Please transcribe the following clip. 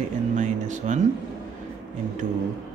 N minus 1 into.